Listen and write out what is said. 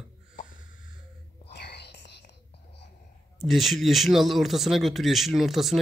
Yeşilin ortasına götür. Yeşilin ortasına.